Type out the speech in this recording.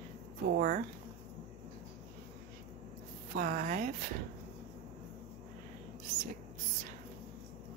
4, 5, 6.